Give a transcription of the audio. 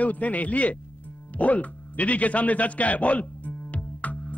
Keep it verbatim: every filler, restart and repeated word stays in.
उतने नहीं लिए। बोल, दीदी के सामने सच क्या है, बोल।